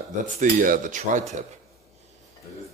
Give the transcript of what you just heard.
That's the tri-tip.